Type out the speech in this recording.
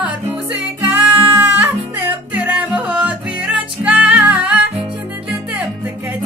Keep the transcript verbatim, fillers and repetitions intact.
Арбузика, не обтирай мого двірочка, я не для тебе така.